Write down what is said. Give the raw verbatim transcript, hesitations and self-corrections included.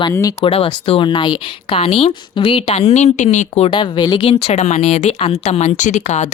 కూడా వస్తూ ఉన్నాయి. కానీ వీటన్నింటినీ కూడా వెలిగించడం అనేది అంత మంచిది కాదు.